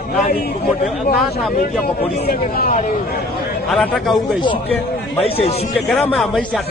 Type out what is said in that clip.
Na hata ameingia kwa polisi, anataka unga ishuke, maisha ishuke, gharama ya maisha.